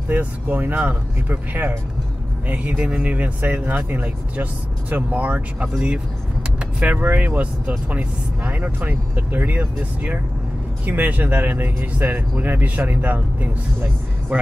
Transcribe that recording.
This going on, be prepared. And he didn't even say nothing, like just to March, I believe. February was the 29th or the 30th of this year. He mentioned that, and then he said, we're gonna be shutting down things, like we're